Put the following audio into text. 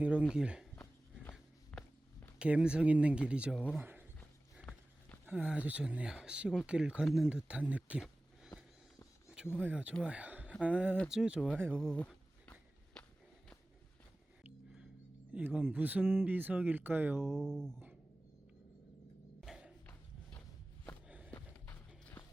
이런 길, 감성 있는 길이죠. 아주 좋네요. 시골길을 걷는 듯한 느낌. 좋아요, 좋아요. 아주 좋아요. 이건 무슨 비석일까요?